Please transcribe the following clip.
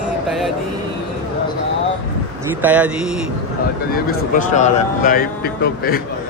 ताया जी, जी ताया जी। आजकल ये भी सुपरस्टार है लाइव टिकटॉक पे।